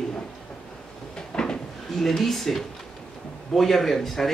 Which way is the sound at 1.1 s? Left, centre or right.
Centre.